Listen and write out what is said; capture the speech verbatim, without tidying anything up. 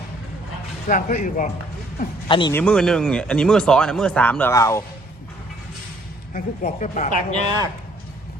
สั่งก็อีกบ่ อันนี้นี่มือหนึ่งอันนี้มือสองอันนี้มือสามเลือกเอา ให้กูกรอกแค่ปาก ตักยาก